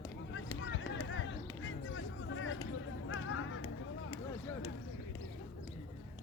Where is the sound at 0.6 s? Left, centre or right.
Left.